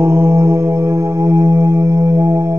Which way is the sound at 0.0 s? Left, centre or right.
Right.